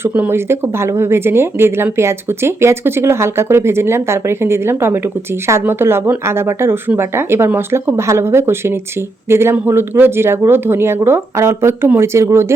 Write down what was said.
শুকনো মরিচ দিয়ে খুব ভালোভাবে ভেজে নিয়ে দিয়ে দিলাম পেঁয়াজ কুচি। পেঁয়াজ কুচিগুলো হালকা করে ভেজে নিলাম। তারপর এখানে দিয়ে দিলাম টমেটো কুচি, স্বাদ মতো লবণ, আদা বাটা, রসুন বাটা। এবার মশলা খুব ভালোভাবে কষিয়ে নিচ্ছি। দিয়ে দিলাম হলুদ গুঁড়ো, জিরা গুঁড়ো, ধনিয়া গুঁড়ো আর অল্প একটু মরিচের গুঁড়ো দিয়ে।